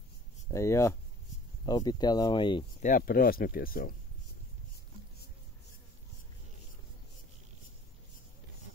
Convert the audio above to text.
Aí, ó. Olha o bitelão aí. Até a próxima, pessoal.